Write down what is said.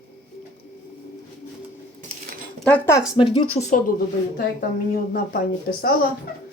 Так, смердючу соду додаю, так як там мені одна пані писала.